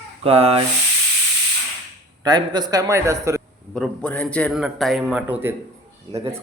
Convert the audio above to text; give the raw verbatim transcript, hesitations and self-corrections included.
काय टाइम कसं काय माहीत असतं रे? बरोबर ह्यांच्या यांना टाइम आठवते लगेच.